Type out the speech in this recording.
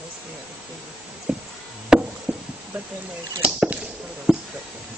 There if they were present. But then there's photos.